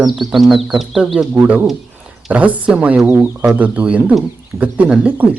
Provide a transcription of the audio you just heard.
ತನ್ನ ಕರ್ತವ್ಯ ಗೂಢವೂ ರಹಸ್ಯಮಯವೂ ಆದದ್ದು ಎಂದು ಗತ್ತಿನಲ್ಲಿ ಕುಳಿತ.